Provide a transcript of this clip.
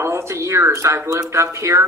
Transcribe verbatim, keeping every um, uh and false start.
All the years I've lived up here.